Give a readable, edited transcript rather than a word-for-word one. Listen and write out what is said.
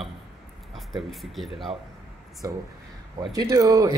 After we figured it out. So what you do